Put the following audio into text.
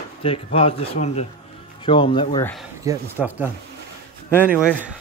Take a pause, just wanted to show them that we're getting stuff done. Anyway.